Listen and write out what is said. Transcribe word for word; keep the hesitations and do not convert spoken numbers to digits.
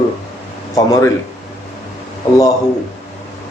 ഖമറിൽ അള്ളാഹു.